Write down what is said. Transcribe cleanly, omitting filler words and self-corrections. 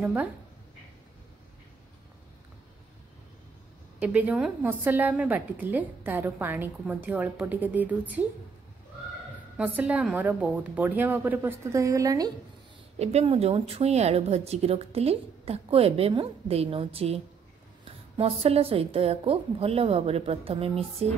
ନେବା। ଏବେ ଯେଉଁ ମସଲା ଆମେ ବାଟିଥିଲେ, ତାର ପାଣିକୁ ମଧ୍ୟ ଅଳ୍ପ ଟିକେ ଦେଇଦେଉଛି। ମସଲା ଆମର ବହୁତ ବଢ଼ିଆ ଭାବରେ ପ୍ରସ୍ତୁତ ହେଇଗଲାଣି। ଏବେ ମୁଁ ଯେଉଁ ଛୁଇଁ ଆଳୁ ଭାଜିକି ରଖିଥିଲି, ତାକୁ ଏବେ ମୁଁ ଦେଇ ନେଉଛି। ମସଲା ସହିତ ୟାକୁ ଭଲ ଭାବରେ ପ୍ରଥମେ ମିଶାଇ।